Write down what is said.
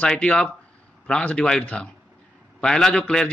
Society of France divide था। पहला जो क्लर्जी।